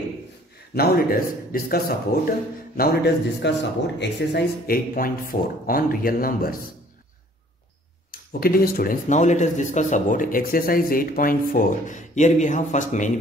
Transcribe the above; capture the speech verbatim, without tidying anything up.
Now let us discuss about now let us discuss about exercise eight point four on real numbers. Okay dear students, now let us discuss about exercise eight point four. Here we have first main.